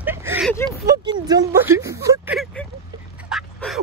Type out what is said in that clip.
You fucking dumb motherfucker.